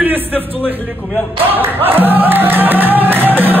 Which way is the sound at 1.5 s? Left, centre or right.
Right.